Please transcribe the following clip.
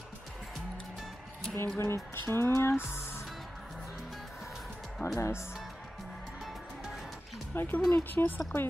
Bem bonitinhas. Olha essa. Ai, que bonitinha essa coisinha.